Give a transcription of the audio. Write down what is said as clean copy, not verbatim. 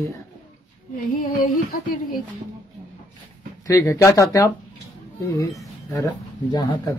यही खातिर। ठीक है, क्या चाहते हैं आप? सर जहाँ तक।